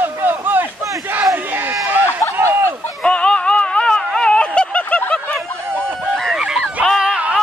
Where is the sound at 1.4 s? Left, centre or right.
Right.